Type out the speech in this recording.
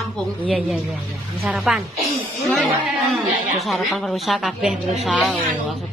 Iya. Wis sarapan. Wis sarapan pemirsa kabeh pemirsa. Oh, langsung.